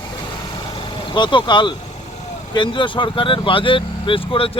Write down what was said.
গতকাল কেন্দ্রীয় সরকারের বাজেট পেশ করেছে।